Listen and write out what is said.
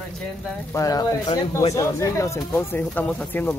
Para comprar un juguete a los niños. Entonces eso estamos haciendo.